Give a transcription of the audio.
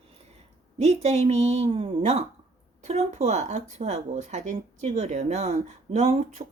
리짜이밍 너 트럼프와 악수하고 사진 찍으려면 농축.